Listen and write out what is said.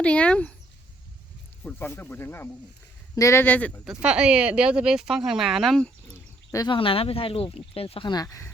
ดีงาม คุณฟังถ้าบุญยังงามบุ เดี๋ยวฟังเอ้ยเดี๋ยวจะไปฟังข้างหน้านำ ไปฟังข้างหน้านะไปถ่ายรูปเป็นฟังข้างหน้า